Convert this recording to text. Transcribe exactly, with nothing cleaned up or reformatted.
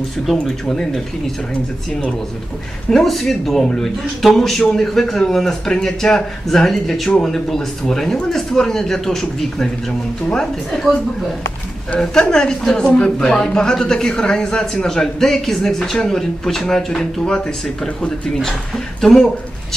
Усвідомлюють вони необхідність організаційного розвитку? Не усвідомлюють, тому що у них викривлено сприйняття взагалі, для чого вони були створені. Вони створені для того, щоб вікна відремонтувати. Це як О С Б Б. Е, Та навіть не О С Б Б. І багато таких організацій, на жаль, деякі з них, звичайно, орієн- починають орієнтуватися і переходити в інше. Тому